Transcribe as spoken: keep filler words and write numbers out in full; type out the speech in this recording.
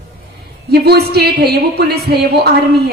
ये वो स्टेट है, ये वो पुलिस है, ये वो आर्मी है।